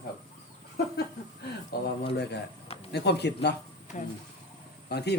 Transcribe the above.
ครับ เพราะว่ามาเลยก็ในความคิดเนาะ บางที่